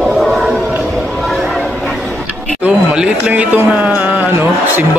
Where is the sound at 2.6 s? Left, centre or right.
Centre.